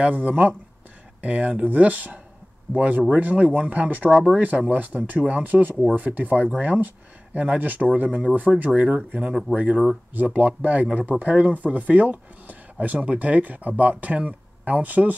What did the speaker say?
Gather them up, and this was originally 1 pound of strawberries. I'm less than 2 ounces or 55 grams, and I just store them in the refrigerator in a regular Ziploc bag. Now to prepare them for the field, I simply take about 10 ounces.